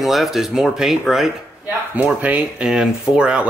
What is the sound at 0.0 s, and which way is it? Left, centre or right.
Speech, centre.